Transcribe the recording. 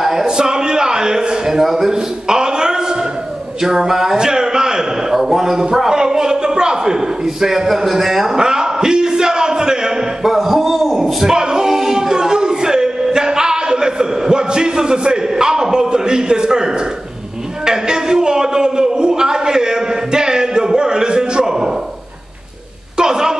Some Elias. And others. Others. Jeremiah. Jeremiah. Or one of the prophets. Or one of the prophets. He saith unto them. Huh? He said unto them. But whom say But whom do you say that I, listen, what Jesus is saying, I'm about to leave this earth. And if you all don't know who I am, then the world is in trouble. Because I'm